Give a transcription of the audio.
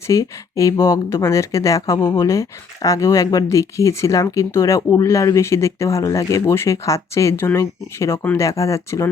এই বক তোমাদেরকে দেখাবো বলে আগেও একবার দেখিয়েছিলাম, কিন্তু ওরা উড়লে আর বেশি দেখতে ভালো লাগে। বসে খাচ্ছে, এর জন্যই সেরকম দেখা যাচ্ছিল না।